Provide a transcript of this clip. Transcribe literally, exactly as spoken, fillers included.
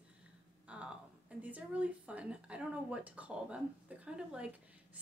Um, and these are really fun. I don't know what to call them. They're kind of like